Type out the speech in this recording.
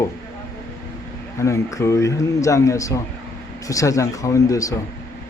하는 그 현장에서 주차장 가운데서.